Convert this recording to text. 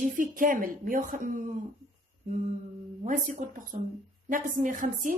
فيه كامل 100 moins 50%، ناقص 150.